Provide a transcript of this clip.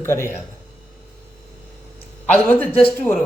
கிடையாது. அது வந்து ஜஸ்ட் ஒரு